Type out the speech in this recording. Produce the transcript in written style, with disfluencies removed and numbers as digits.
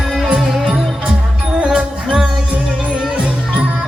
เมืองไทย